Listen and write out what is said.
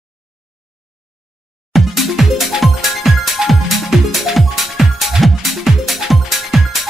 (no speech)